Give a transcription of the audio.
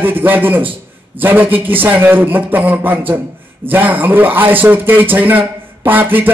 गरिदिनुहोस्, जबकि किसानहरू मुक्त हुन पाउँछन्। जहाँ हाम्रो आय स्रोत केही छैन, 5 लिटर।